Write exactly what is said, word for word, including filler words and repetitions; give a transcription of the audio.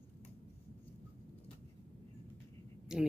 อัน